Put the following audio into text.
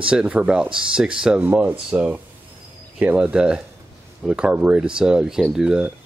Sitting for about 6-7 months, so can't let that, with a carbureted setup, you can't do that.